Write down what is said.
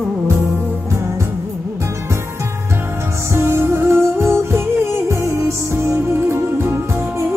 爱，想彼时。